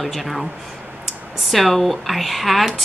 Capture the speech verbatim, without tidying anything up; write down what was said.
General. So I had